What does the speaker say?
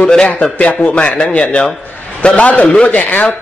តរះទៅផ្ទះពួកម៉ាក់ហ្នឹងញាតិញោម ទៅដល់ទៅលួចឯអាវ។